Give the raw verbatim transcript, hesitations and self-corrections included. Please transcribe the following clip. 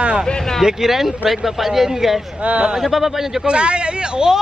Dia kirain proyek bapak dia ini guys. Bapak siapa bapaknya Jokowi? Saya iya. Oh.